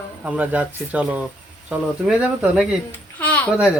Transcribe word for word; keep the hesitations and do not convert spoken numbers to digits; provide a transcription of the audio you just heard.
আমরা যাচ্ছি, চলো চলো। তুমিও যাবে তো নাকি? হ্যাঁ। কোথায় যাবে?